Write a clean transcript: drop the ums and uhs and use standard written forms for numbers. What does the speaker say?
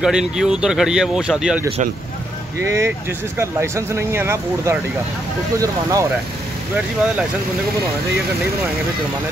गाड़ी इनकी उधर खड़ी है, वो शादी वाले जश्न। ये जिस जिसका लाइसेंस नहीं है ना फूड अथॉरिटी का, उसको जुर्माना हो रहा है। तो ऐसी बात है, लाइसेंस बंदे को बनवाना चाहिए, अगर नहीं बनवाएंगे फिर जुर्माने।